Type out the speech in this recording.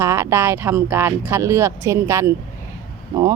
ได้ทำการคัดเลือกเช่นกัน เนาะ